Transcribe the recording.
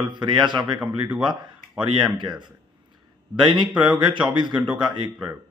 Freya Shah पे complete हुआ और ये MKF है। दैनिक प्रयोग है 24 घंटों का एक प्रयोग।